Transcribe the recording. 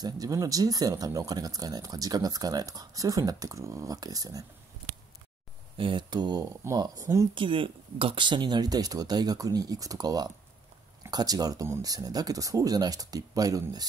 ね。自分の人生のためのお金が使えないとか、時間が使えないとか、そういう風になってくるわけですよね。まあ、本気で学者になりたい人が大学に行くとかは価値があると思うんですよね。だけど、そうじゃない人っていっぱいいるんです。